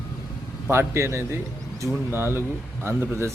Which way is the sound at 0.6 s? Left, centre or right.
Right.